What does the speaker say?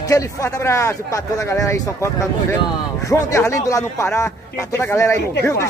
Aquele forte abraço pra toda a galera aí em São Paulo que tá nos vendo. João de Arlindo lá no Pará, pra toda a galera aí no Rio de